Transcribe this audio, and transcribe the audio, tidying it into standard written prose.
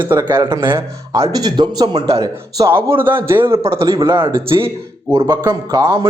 கேரக்டர்னு அடிச்சு துவம்சம் பண்ணிட்டாரு. ஸோ அவர் தான் ஜெயிலர் படத்துலையும் விழா அடிச்சு ஒரு பக்கம் காமெடி.